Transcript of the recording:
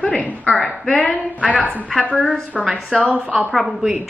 Pudding. All right, then I got some peppers for myself. I'll probably